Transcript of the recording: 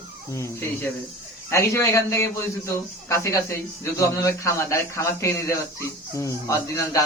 সেই হিসেবে এক হিসেবে এখান থেকে পরিচিত, কাছে কাছেই, যেহেতু আপনাদের খামার, ডাইরেক্ট খামার থেকে নিতে পারছি অরিজিনাল।